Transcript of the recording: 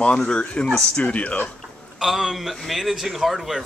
Monitor in the studio? Managing hardware.